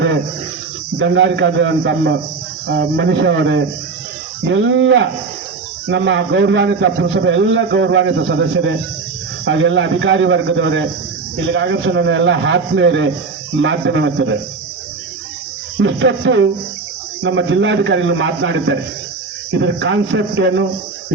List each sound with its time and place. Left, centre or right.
0.9 s a man's voice: right
15.8 s a man's voice: right